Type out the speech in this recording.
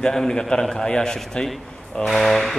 Amniga qaranka ayaa shirtay oo.